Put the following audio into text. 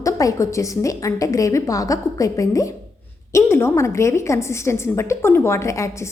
మొత్తం పైకి వచ్చేసింది, అంటే గ్రేవీ బాగా కుక్ అయిపోయింది. ఇందులో మన గ్రేవీ కన్సిస్టెన్సీని బట్టి కొన్ని వాటర్ యాడ్.